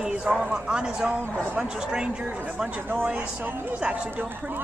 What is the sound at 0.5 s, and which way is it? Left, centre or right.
Speech, centre.